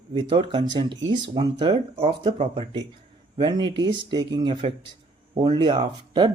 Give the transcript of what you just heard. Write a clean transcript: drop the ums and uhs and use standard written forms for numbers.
Without consent is 1/3 of the property. When it is taking effect? Only after.